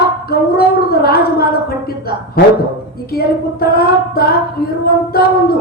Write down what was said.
ಕೌರವರದ ರಾಜಮಾಲ ಹೊಂಟಿದ್ದ. ಹೌದು. ಈಕೆ ಎಲ್ಲಿ ಕೂತಾಳ? ತಾ ಇರುವಂತ ಒಂದು.